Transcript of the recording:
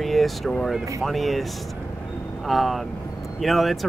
Or the funniest? You know, that's a